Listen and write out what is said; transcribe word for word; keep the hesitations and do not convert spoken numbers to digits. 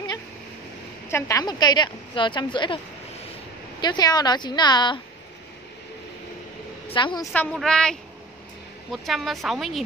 Nhá. Trăm tám một cây đấy ạ, giờ trăm rưỡi thôi. Tiếp theo đó chính là Giáng hương Samurai một trăm sáu mươi nghìn.